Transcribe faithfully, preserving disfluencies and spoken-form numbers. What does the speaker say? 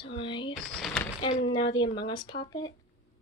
So nice. And now the Among Us Poppet.